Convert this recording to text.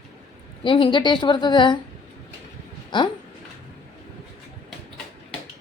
ನೀವು ಹಿಂಗೆ ಟೇಸ್ಟ್ ಬರ್ತದೆ? ಹಾಂ.